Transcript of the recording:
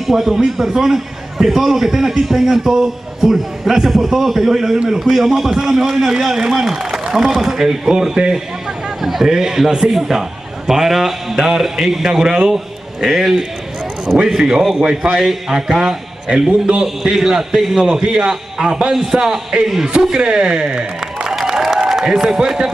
4.000 personas, que todos los que estén aquí tengan todo full. Gracias por todo, que Dios y la Virgen me los cuide. Vamos a pasar las mejores Navidades, hermanos. Vamos a pasar el corte de la cinta para dar inaugurado el Wi-Fi o Wi-Fi acá. El mundo de la tecnología avanza en Sucre. Ese fuerte.